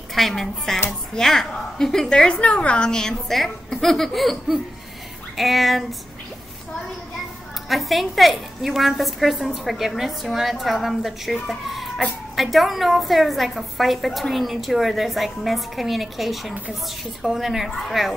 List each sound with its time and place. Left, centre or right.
0.1 s a woman's voice: centre
7.6 s a woman's voice: centre